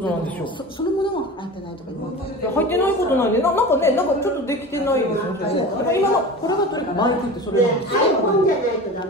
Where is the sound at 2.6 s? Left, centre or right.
Centre.